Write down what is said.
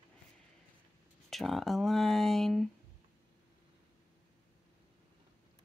Draw a line.